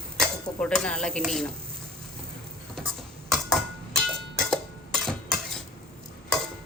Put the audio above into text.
உப்பு போட்டு நல்லா கிண்டிக்கணும்.